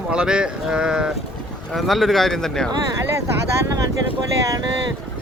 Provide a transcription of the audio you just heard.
വളരെ നല്ലൊരു കാര്യം തന്നെയാണ്. അല്ല, സാധാരണ മനുഷ്യരെ പോലെയാണ്.